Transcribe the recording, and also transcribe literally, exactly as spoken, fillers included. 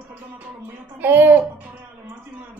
Oh.